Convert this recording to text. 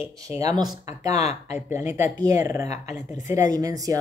Llegamos acá, al planeta Tierra, a la tercera dimensión.